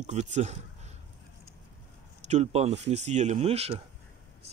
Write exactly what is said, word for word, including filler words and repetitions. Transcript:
Луковицы тюльпанов не съели мыши.